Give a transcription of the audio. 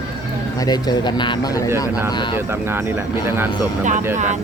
ไม่ได้เจอกันนานบ้างอะไร ไม่ได้เจอกันนานมาเจอตามงานนี่แหละ มีแต่งานศพนะมาเจอกัน